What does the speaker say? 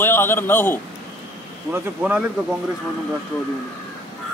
अगर न हो. कुणाचे फोन आलेत का काँग्रेसमधून, राष्ट्रवादीमधून?